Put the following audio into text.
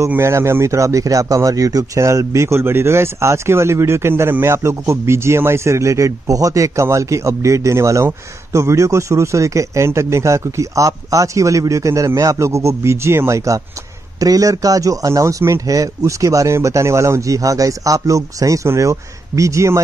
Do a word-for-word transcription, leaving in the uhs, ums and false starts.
मेरा नाम है अमित और आप देख रहे हैं आपका हमारा YouTube channel be cool बड़ी। तो गाइस आज के वाले वीडियो के अंदर मैं आप लोगों को बीजीएमआई से रिलेटेड बहुत ही एक कमाल की अपडेट देने वाला हूं। तो वीडियो को शुरू से लेकर एंड तक देखा, क्योंकि आप आज की वाली वीडियो के अंदर मैं आप लोगों को बीजीएमआई का ट्रेलर का जो अनाउंसमेंट है उसके बारे में बताने वाला हूं। जी हाँ गाइस, आप लोग सही सुन रहे हो, बीजीएमआई।